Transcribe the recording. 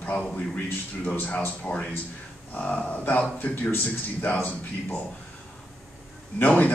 Probably reached through those house parties about 50 or 60,000 people. Knowing